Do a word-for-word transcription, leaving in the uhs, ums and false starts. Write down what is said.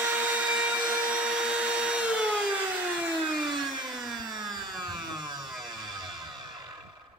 (no speech)